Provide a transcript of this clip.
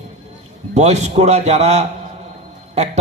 বয়স্করা যারা একটা।